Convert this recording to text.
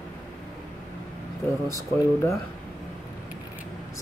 Terus coil udah.